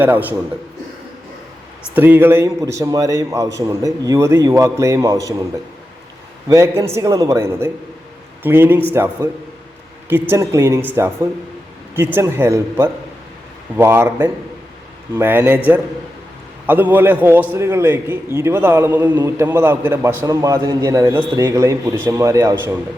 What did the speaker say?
ആവശ്യമുണ്ട്. സ്ത്രീകളെയും പുരുഷന്മാരെയും ആവശ്യമുണ്ട്. യുവതി യുവാക്കളെയും ആവശ്യമുണ്ട്. വേക്കൻസികളെന്ന് പറയുന്നത് cleaning staff, kitchen cleaning staff, kitchen helper, warden, manager. അതുപോലെ ഹോസ്റ്റലുകളിലേക്ക് 20 ആൾ മുതൽ 150 ആൾക്ക് വരെ ഭക്ഷണം പാചകം ചെയ്യാൻ അറിയുന്ന സ്ത്രീകളെയും പുരുഷന്മാരെയും ആവശ്യമുണ്ട്.